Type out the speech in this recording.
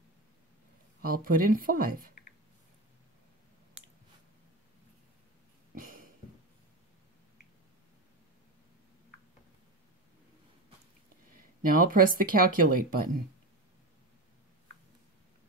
I'll put in 5. Now I'll press the calculate button.